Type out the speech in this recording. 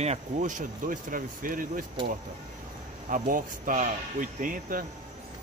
Tem a coxa, dois travesseiros e dois portas. A box está 80.